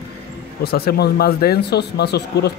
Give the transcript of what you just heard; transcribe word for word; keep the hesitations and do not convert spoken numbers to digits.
Los hacemos más densos, más oscuros.